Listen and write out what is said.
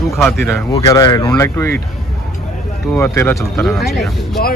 तू खाती रहे, वो कह रहा है don't like to eat, तो तेरा चलता रहना चाहिए।